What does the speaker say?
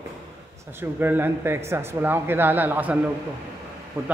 Sa Sugarland, Texas. Wala akong kilala, lakas ang loob ko. Punta.